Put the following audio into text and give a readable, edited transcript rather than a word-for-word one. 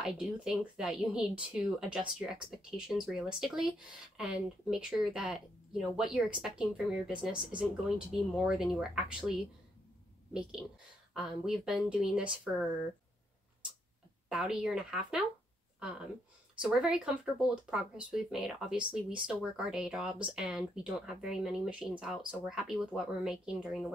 I do think that you need to adjust your expectations realistically and make sure that, you know, what you're expecting from your business isn't going to be more than you are actually making. We've been doing this for about a year and a half now. So we're very comfortable with the progress we've made. Obviously, we still work our day jobs and we don't have very many machines out, so we're happy with what we're making during the